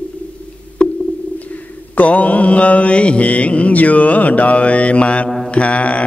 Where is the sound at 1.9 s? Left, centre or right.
Left.